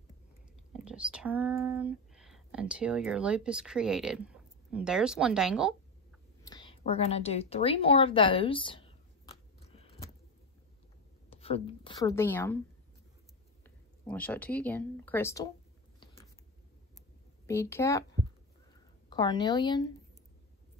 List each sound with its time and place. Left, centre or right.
0.8 s speech: centre
6.4 s a sound: centre
11.2 s a woman's voice: centre
14.0 s speech: centre
17.5 s a woman's voice: centre